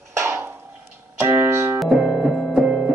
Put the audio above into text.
Cheers.